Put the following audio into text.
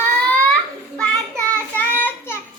5 10.